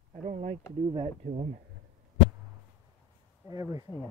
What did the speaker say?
I don't like to do that to them. Everything.